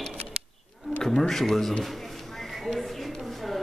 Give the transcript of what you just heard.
Commercialism.